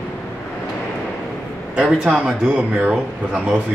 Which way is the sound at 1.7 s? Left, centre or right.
Centre.